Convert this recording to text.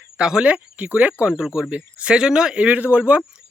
তাহলে কি করে কন্ট্রোল করবে, সেই জন্য এই ভিডিওতে বলবো।